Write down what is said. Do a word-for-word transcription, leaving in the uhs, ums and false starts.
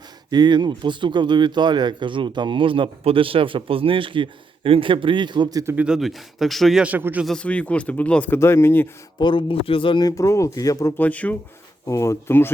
І, ну, постукав до Віталія, кажу, там можна подешевше, по знижки. І він каже: "Приїдь, хлопці тобі дадуть". Так що я ще хочу за свої кошти, будь ласка, дай мені пару бухт в'язальної проволоки, я проплачу. От, тому що.